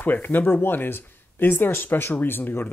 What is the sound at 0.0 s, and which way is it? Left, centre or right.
Speech, left.